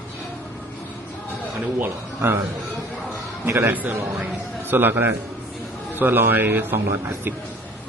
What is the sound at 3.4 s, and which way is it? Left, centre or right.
Speech, right.